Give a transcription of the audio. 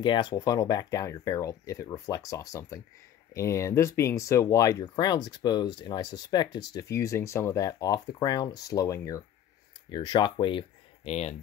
Gas will funnel back down your barrel if it reflects off something. And this being so wide, your crown's exposed, and I suspect it's diffusing some of that off the crown, slowing your shockwave and